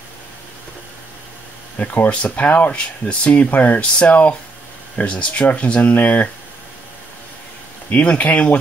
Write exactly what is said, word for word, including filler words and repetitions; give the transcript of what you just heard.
And of course the pouch, the C D player itself, there's instructions in there. It even came with